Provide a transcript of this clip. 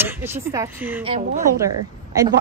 It's a statue holder. And